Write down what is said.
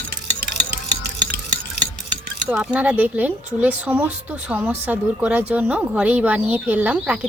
তো আপনারা দেখলেন চুলের সমস্ত সমস্যা দূর করার জন্য ঘরেই বানিয়ে ফেললাম প্রাকৃতিক।